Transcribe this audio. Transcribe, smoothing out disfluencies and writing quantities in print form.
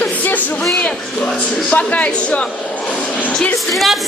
Все живые. Пока еще. Через 13.